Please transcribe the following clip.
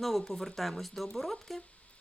Знову повертаємось до оборотки.